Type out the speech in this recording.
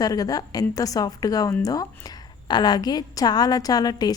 కదా ఎంత సాఫ్ట్గా ఉందో, అలాగే చాలా చాలా టేస్ట్.